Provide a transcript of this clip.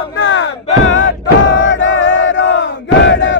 मैं बैठोड़े रोंगड़।